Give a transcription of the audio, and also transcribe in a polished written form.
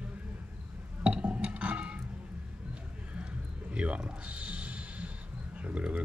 Y vamos. Yo creo que